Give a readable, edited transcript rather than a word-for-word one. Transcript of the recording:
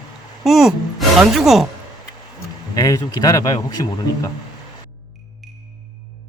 오! 안 죽어! 에이, 좀 기다려봐요. 혹시 모르니까.